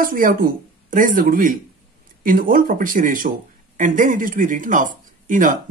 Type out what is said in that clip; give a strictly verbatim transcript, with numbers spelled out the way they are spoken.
First we have to raise the goodwill in the old profit share ratio and then it is to be written off in a.